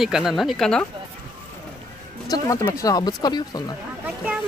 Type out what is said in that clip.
何かな、何かな。ちょっと待って待って、ぶつかるよ、そんな。赤ちゃん。